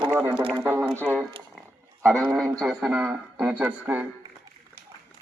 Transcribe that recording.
2 గంటల నుంచి అరేంజ్మెంట్ చేసిన టీచర్స్కి.